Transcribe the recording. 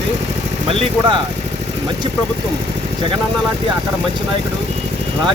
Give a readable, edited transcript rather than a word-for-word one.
మళ్ళీ కూడా మంచి ప్రభుత్వం, జగనన్న లాంటి అక్కడ మంచి నాయకుడు.